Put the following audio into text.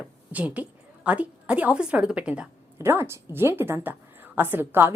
ఏంటి అది ఆఫీస్లో అడుగుపెట్టిందా? రాజ్, ఏంటిదంతా? అసలు కావ్య